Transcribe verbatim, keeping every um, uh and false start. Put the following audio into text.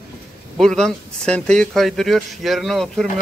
Buradan senteyi kaydırıyor, yerine oturmuyor.